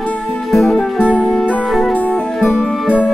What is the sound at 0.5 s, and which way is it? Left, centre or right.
Music, centre.